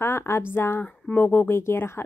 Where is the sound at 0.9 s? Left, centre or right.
Left.